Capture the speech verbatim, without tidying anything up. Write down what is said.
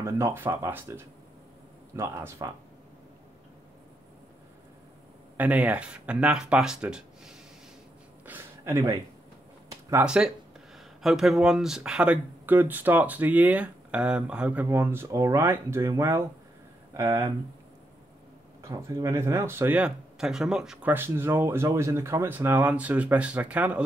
I'm a not fat bastard. Not as fat. N A F, a naff bastard. Anyway, that's it. Hope everyone's had a good start to the year. Um, I hope everyone's all right and doing well. Um, can't think of anything else. So yeah, thanks very much. Questions and all, as always, in the comments, and I'll answer as best as I can.